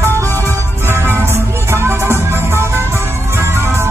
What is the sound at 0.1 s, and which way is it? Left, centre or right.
Music, left.